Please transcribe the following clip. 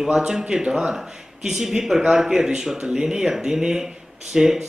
निर्वाचन के दौरान किसी भी प्रकार के रिश्वत लेने या देने से।